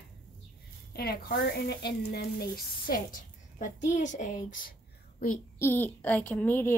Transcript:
In a carton, and then they sit. But these eggs we eat like immediately.